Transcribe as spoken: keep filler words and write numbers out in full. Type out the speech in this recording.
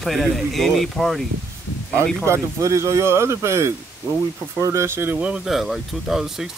Play that at any party. Any party. Oh, you got the footage on your other page when we performed that shit. And what was that? Like two thousand sixteen?